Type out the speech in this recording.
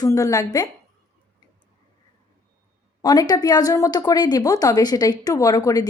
সুন্দর লাগবে। অনেকটা পেঁয়াজের মতো করেই দিব, তবে সেটা একটু বড় করে।